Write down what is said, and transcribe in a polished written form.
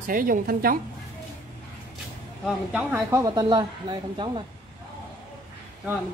Sẽ dùng thanh chống. Rồi mình chống hai khối bờ tinh lên, đây thanh chống đây. Rồi mình.